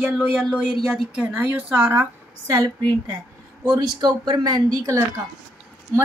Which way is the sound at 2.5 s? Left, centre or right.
Right.